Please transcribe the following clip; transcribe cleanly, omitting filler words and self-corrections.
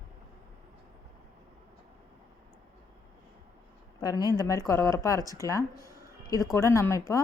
பாருங்கள், இந்த மாதிரி கொரகொரப்பாக அரைச்சிக்கலாம். இது கூட நம்ம இப்போ